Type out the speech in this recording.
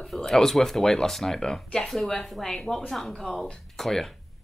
That was worth the wait last night though. Definitely worth the wait. What was that one called? Koya.